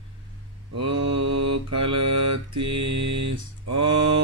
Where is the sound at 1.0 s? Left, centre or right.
Right.